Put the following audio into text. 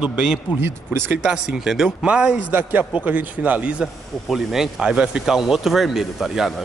Bem e polido, por isso que ele tá assim, entendeu? Mas daqui a pouco a gente finaliza o polimento, aí vai ficar um outro vermelho, tá ligado? Vai